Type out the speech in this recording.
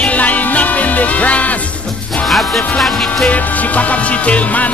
Line up in the grass. As the flag the tape, she cock up she tail, man.